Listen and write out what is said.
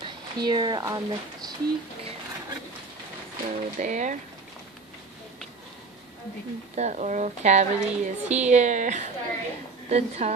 Here on the cheek, so there. The oral cavity is here. The tongue.